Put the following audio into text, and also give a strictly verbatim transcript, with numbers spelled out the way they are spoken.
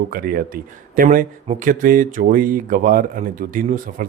કરી હતી. તેમણે મુખ્યત્વે ચોળી, ગવાર અને દૂધીનું સફળ.